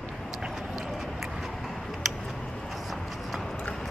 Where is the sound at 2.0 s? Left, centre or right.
Centre.